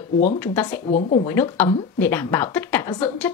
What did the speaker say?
Uống, chúng ta sẽ uống cùng với nước ấm để đảm bảo tất cả các dưỡng chất.